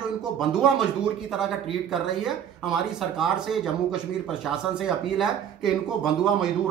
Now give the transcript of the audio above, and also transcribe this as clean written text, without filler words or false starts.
इनको बंधुआ मजदूर की तरह का ट्रीट कर रही है। हमारी सरकार से, जम्मू कश्मीर प्रशासन से अपील है कि इनको बंधुआ मजदूर।